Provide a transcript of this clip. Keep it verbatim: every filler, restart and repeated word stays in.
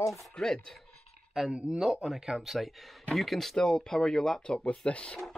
Off-grid and not on a campsite, you can still power your laptop with this.